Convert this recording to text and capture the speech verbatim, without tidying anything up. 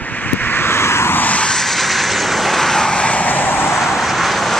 (no speech)